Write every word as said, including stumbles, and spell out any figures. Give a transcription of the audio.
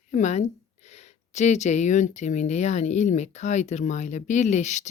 Hemen C C yöntemiyle, yani ilmek kaydırmayla birleştir.